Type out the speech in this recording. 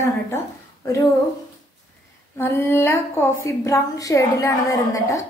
ആണ് കേട്ടോ. ഒരു നല്ല കോഫി ബ്രൗൺ ഷെയ്ഡിലാണ് വരുന്നത്.